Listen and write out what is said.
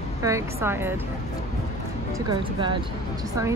Very excited to go to bed. Just let me